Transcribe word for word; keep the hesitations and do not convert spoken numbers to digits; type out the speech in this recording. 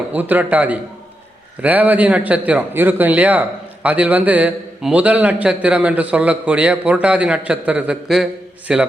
உத்திரட்டாதி, ரேவதி நட்சத்திரம் இருக்கும் இல்லையா, அதில் வந்து முதல் நட்சத்திரம் என்று சொல்லக்கூடிய புரட்டாதி நட்சத்திரத்துக்கு சில.